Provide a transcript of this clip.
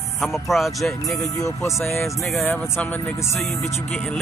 I'm a project nigga, you a pussy ass nigga. Every time a nigga see you, bitch, you getting lit.